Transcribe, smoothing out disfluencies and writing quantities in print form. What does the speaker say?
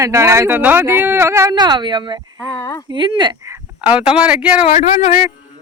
ટાણે આવી તો 10 દી અગાઉ ના આવી અમે. હા. ઈ જ ને. હવે તમારે ક્યારે વાઢવાનો હે?